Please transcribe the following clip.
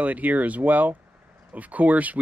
Here as well. Of course,